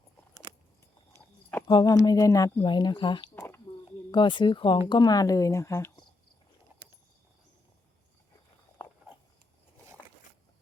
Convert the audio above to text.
เพราะว่าไม่ได้นัดไว้นะคะ ก็ซื้อของก็มาเลยนะคะ